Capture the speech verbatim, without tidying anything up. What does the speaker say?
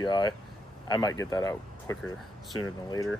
I. I might get that out quicker, sooner than later.